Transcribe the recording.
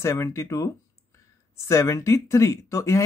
72 73। तो यह।